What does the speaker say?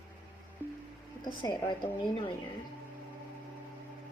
แล้วก็ใส่รอยตรงนี้หน่อยนะ